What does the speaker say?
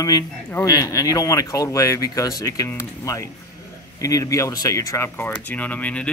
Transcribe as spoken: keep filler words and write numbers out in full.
I mean? Oh, yeah. And, and you don't want a cold wave because it can, like, you need to be able to set your trap cards. You know what I mean? It